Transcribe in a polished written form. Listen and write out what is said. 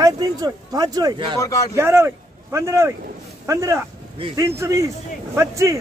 300, 500, 11, 15, 15, 320, 25।